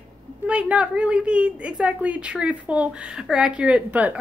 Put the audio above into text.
Might not really be exactly truthful or accurate, but